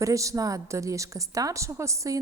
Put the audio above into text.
Прийшла до ліжка старшого сина.